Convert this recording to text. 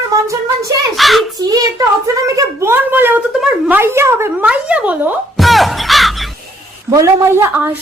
মান সম্মান শেষ। ছি, ছি, একটা অচেনা মেয়েকে বোন বলে, ও তো তোমার মাইয়া হবে, মাইয়া বলো। বলো মাইয়া।